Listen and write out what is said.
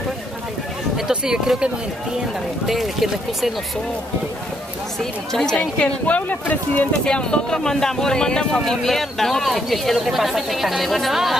Entonces yo creo que nos entiendan ustedes, que no es cosa de nosotros. Sí, muchacha. Dicen que el pueblo es presidente, que nosotros mandamos, no mandamos ni mierda. No, es que lo que pasa es que están negociando.